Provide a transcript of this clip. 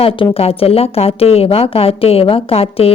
കാറ്റും കാറ്റല്ല, കാറ്റേവാ കാറ്റേവാ കാറ്റേ.